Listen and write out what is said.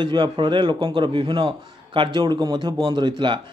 ଯିବା ଫଳରେ ଲୋକଙ୍କର ବିଭିନ୍ନ କାର୍ଯ୍ୟଗୁଡ଼ିକ ମଧ୍ୟ ବନ୍ଦ ରହିଥିଲା।